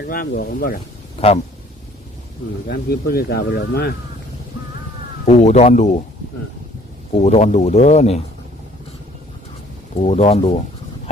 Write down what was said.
ว่าบอกกันบ่ล่ะ ครับ 30 พฤศจิกาไปแล้วมา ปู่ดอนดู ปู่ดอนดูเด้อนี่ ปู่ดอนดู